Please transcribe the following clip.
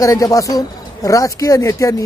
पासून राजकीय नेत्यांनी.